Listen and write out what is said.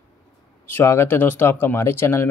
स्वागत है दोस्तों आपका हमारे चैनल में।